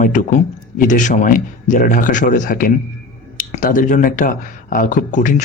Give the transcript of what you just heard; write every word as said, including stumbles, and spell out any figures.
সময়টুকু ঈদের সময় যারা ঢাকা শহরে থাকেন তাদের জন্য একটা খুব কঠিন।